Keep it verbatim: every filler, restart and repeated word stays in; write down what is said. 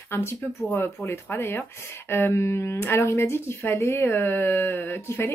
Un petit peu pour, pour les trois d'ailleurs. Euh, alors il m'a dit qu'il fallait, euh, qu'il fallait.